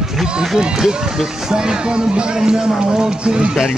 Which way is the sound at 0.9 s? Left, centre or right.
Right.